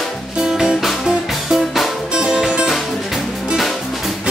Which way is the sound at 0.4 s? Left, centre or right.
Centre.